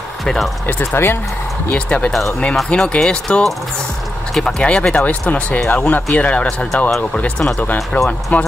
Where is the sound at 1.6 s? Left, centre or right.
Centre.